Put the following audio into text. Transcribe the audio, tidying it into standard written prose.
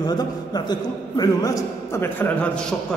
هذا نعطيكم معلومات بطبيعة الحال على هذه الشقة.